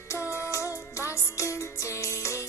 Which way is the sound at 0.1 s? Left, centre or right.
Left.